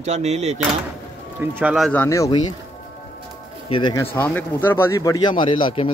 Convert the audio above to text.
चार नहीं लेके आया, इंशाल्लाह अजानें हो गई हैं। ये देखें सामने कबूतरबाजी बढ़िया हमारे इलाके में।